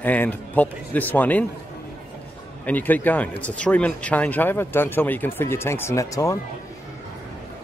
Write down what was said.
And pop this one in, and you keep going. It's a 3-minute changeover. Don't tell me you can fill your tanks in that time.